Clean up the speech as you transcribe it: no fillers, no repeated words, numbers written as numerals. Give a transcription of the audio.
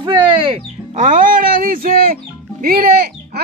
Ahora dice, mire.